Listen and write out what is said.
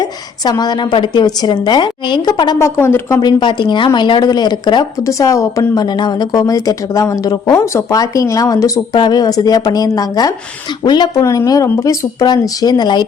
சமாதானப்படுத்தி வச்சுருந்தேன். எங்கே படம் பார்க்க வந்திருக்கோம் அப்படின்னு பார்த்தீங்கன்னா, மயிலாடுதுறையில் இருக்கிற புதுசாக ஓப்பன் பண்ணுனா வந்து கோமதி தேட்டருக்கு தான் வந்திருக்கோம். ஸோ பார்க்கிங்லாம் வந்து சூப்பராகவே வசதியாக பண்ணியிருந்தாங்க. உள்ளே போனோன்னுமே ரொம்பவே சூப்பராக இருந்துச்சு. இந்த லைட்.